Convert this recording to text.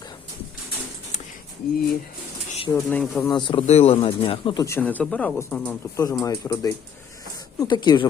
І ще одненька в нас родила на днях. Ну, тут ще не забирав, в основному тут теж мають родити. Ну, такі вже.